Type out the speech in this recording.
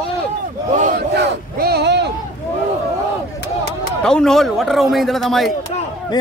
Town hall වටරවුමේ ඉඳලා තමයි.